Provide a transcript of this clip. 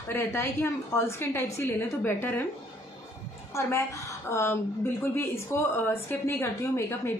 रहता है कि हम all skin types ही ले लें तो बेटर है। और मैं बिल्कुल भी इसको स्किप नहीं करती हूँ मेकअप में।